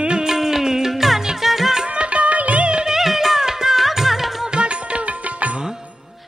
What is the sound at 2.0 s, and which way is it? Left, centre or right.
Music, right.